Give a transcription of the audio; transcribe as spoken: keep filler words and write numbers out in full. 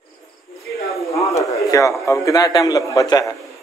क्या अब कितना टाइम बचा है?